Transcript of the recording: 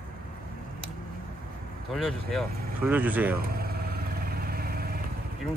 돌려주세요. 돌려주세요.